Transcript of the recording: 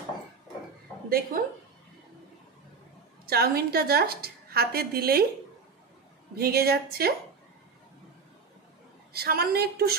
দেখুন, চাউমিনটা জাস্ট হাতে দিলেই ভেঙে যাচ্ছে। সামান্য একটু।